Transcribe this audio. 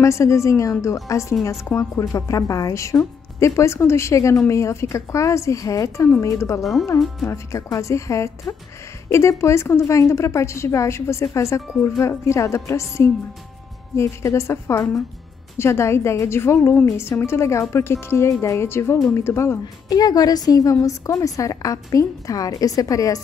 Começa desenhando as linhas com a curva para baixo. Depois, quando chega no meio, ela fica quase reta, no meio do balão, né? Ela fica quase reta. E depois, quando vai indo para a parte de baixo, você faz a curva virada para cima. E aí fica dessa forma. Já dá a ideia de volume, isso é muito legal porque cria a ideia de volume do balão. E agora sim, vamos começar a pintar. Eu separei as